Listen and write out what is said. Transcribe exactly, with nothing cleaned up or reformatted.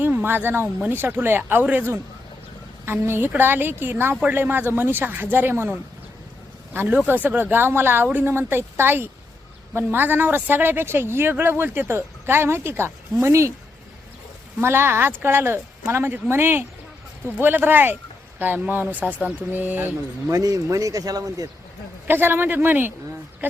माझं नाव मनीषा ठुलय आवरेजून आणि मी इकडं आले की नाव पडलंय माझं मनीषा हजारे म्हणून. आणि लोक सगळं गाव मला आवडीनं म्हणताय ताई, पण माझा नवरा सगळ्यापेक्षा वेगळं बोलते. तर काय माहिती का, मनी. मला आज कळालं. मला म्हणतात, म्हणे तू बोलत राय. काय माणूस असताना तुम्ही. मग मनी मनी कशाला म्हणतात? कशाला म्हणतात म्हणे? हा.